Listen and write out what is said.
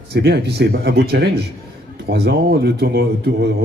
C'est bien, et puis c'est un beau challenge. 3 ans, le tour.